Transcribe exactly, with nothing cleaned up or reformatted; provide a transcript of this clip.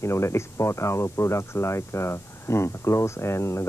You know, that export our products like uh, Mm. clothes and.